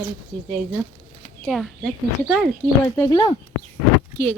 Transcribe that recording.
এই যে। দেখ নিচে কর, কি বলতো এগুলো? কি?